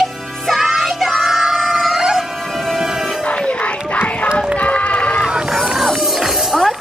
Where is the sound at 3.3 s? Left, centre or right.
Left.